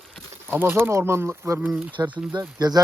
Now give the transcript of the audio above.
Amazon ormanlıklarının içerisinde gezer.